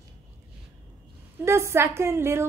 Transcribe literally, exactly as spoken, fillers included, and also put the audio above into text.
The second little